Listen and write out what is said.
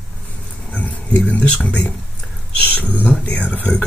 And even this can be slightly out of focus.